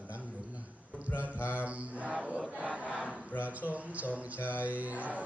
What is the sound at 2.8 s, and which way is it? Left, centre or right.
Battle cry, right.